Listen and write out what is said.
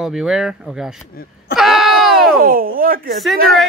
Beware. Oh gosh. Oh, look at that.